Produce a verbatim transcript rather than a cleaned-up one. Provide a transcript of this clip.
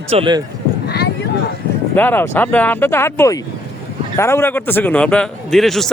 চলে। দাঁড়াও, সামনে আমরা তো হাঁটবই, তাড়াহুড়া করতেছে কেন? আমরা ধীরে সুস্থ।